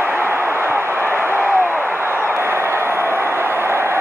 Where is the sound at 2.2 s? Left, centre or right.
Right.